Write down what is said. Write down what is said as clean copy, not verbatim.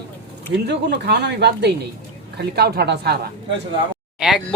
হিন্দু কোনো খাওয়ান আমি বাদ দেই নাই, খালি কাউঠাটা ছাড়া। এক।